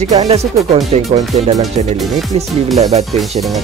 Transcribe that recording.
Jika anda suka konten-konten dalam channel ini, please leave like button, share dengan